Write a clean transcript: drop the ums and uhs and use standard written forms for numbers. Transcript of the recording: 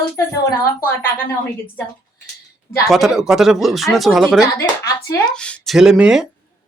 উত্তর দেবো না, আমার টাকা নেওয়া হয়ে গেছে, যাও। কথাটা শুনেছো ভালো করে? যাদের আছে ছেলে মেয়ে।